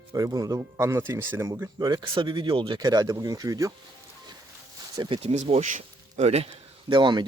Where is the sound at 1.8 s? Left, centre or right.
Right.